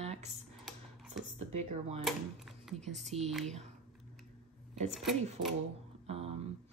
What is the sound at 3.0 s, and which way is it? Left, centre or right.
Speech, centre.